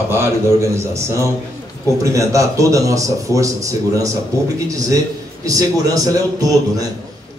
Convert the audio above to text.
Trabalho da organização, cumprimentar toda a nossa força de segurança pública e dizer que segurança ela é o todo, né?